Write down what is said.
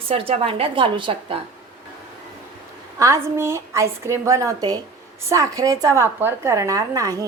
मिक्सरच्या भांड्यात घालू शकता. आज मी आईस्क्रीम बनवते, साखरेचा वापर करणार नाही.